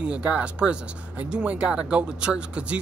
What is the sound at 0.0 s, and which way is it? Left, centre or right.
A man's voice, centre.